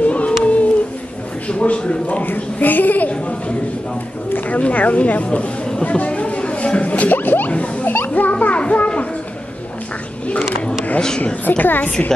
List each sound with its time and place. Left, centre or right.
0.0 s a sound: left
1.5 s speech: left
2.2 s a child's voice: left
3.1 s speech: left
4.3 s a child's voice: left
4.6 s speech: left
5.9 s a sound: left
7.2 s a sound: left
7.5 s music: left
7.8 s children playing: left
11.0 s speech: left
11.4 s a child's voice: left